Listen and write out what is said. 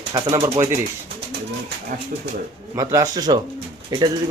খাঁচা নাম্বার 35। 800 টাকা। মাত্র 800। এটা যদি।